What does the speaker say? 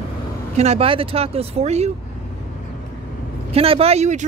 Can I buy the tacos for you? Can I buy you a drink?